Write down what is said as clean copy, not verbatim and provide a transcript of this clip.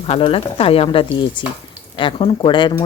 ভালো লাগে তাই আমরা দিয়েছি। এখন কড়াইয়ের।